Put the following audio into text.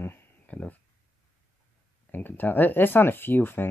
Kind of, you can tell it's on a few things.